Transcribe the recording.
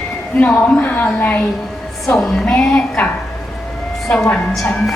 น้อมอาลัยส่งแม่กลับ สวรรค์ชั้น